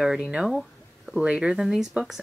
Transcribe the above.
Already Know later than these books.